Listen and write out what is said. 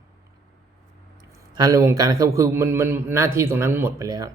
ท่านในวงการคือมันหน้าที่ตรงนั้นหมดไปแล้ว